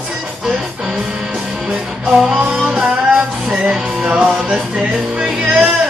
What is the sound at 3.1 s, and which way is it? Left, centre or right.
Music, right.